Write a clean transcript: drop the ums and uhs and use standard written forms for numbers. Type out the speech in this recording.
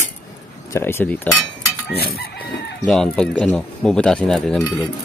Tsaka isa dito. Yan. Doon, pag ano, bubutasin natin ng bilog.